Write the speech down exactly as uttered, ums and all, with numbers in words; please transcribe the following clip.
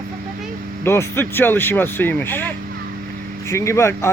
Dostluk çalışmasıymış. Evet. Çünkü bak.